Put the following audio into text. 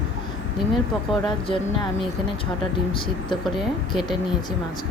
ডিমের পকোড়ার জন্য আমি এখানে 6টা ডিম সিদ্ধ করে কেটে নিয়েছি মাঝখান।